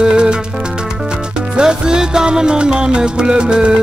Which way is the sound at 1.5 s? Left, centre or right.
Centre.